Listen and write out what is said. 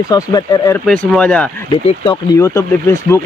Sosmed RRP semuanya, di TikTok, di YouTube, di Facebook,